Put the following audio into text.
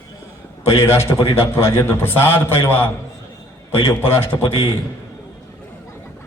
पहिले राष्ट्रपती डॉक्टर राजेंद्र प्रसाद पैलवान, पहिले उपराष्ट्रपती.